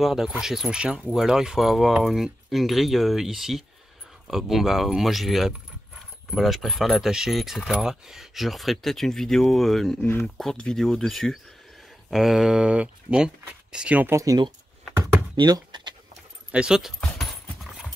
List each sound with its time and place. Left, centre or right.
0.0 s speech: centre
14.1 s speech: right
15.4 s speech: right
16.5 s speech: centre
17.0 s clip-clop: centre